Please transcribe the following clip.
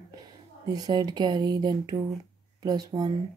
This side carry, then 2 plus 1.